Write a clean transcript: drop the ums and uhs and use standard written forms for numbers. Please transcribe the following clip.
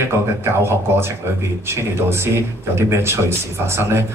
一個嘅教學過程裏邊，Chinny 導師有啲咩趣事發生呢？